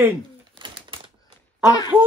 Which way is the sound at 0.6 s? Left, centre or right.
Centre.